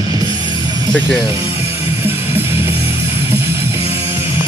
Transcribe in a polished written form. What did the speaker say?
Pickens.